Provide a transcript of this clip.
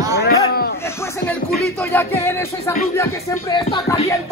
Y después en el culito, ya que eres esa rubia que siempre está caliente.